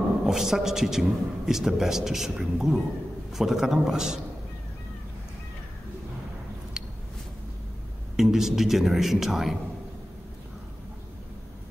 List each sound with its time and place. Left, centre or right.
0.2 s a man's voice: centre
6.8 s a sound: centre
8.2 s a man's voice: centre